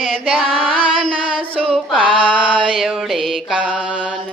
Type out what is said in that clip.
ध्यान सुपा एवढे कान.